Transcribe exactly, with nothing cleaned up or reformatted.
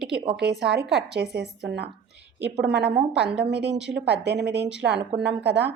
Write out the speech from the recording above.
ఒకేసారి కట్ చేసేస్తున్నా. ఇప్పుడు మనము పంతొమ్మిది ఇంచులు పద్దెనిమిది ఇంచులు అనుకున్నాం కదా.